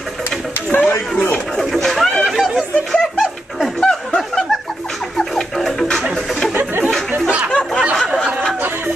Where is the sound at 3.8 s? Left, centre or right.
Centre.